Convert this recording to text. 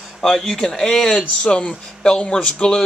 You can add some Elmer's glue.